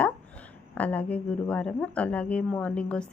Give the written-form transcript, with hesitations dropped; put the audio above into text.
అలాగే గురువారం, అలాగే మార్నింగ్.